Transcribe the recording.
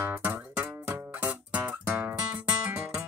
(no speech)